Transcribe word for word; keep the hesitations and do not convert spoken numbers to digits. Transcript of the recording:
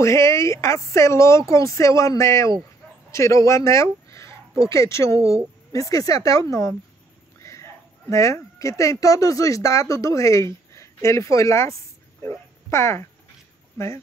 O rei a selou com seu anel. Tirou o anel, porque tinha o... Me esqueci até o nome, né? Que tem todos os dados do rei. Ele foi lá, pá, né?